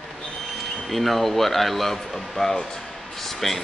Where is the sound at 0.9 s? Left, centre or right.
Centre.